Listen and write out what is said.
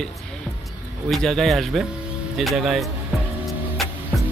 ওই জায়গায় আসবে যে জায়গায়।